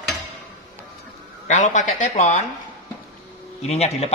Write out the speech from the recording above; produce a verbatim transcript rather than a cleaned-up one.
Kalau pakai teflon, ininya dilepas.